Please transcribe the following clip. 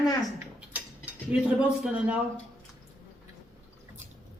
Il est très bon cet ananas.